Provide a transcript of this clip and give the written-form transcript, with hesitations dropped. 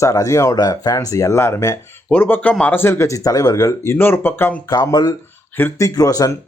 ரஜினியோட ஃபேன்ஸ் எல்லாருமே. ஒரு பக்கம் அரசியல் கட்சி தலைவர்கள், இன்னொரு பக்கம் கமல், ஹிருத்திக் ரோஷன்.